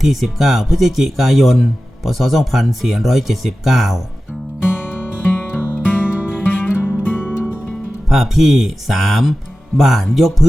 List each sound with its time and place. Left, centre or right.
0.1 s speech: centre
4.6 s music: left
8.1 s speech: centre